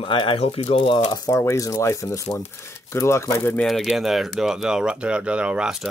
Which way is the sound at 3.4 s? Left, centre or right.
Centre.